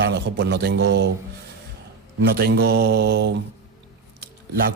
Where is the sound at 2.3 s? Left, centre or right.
Right.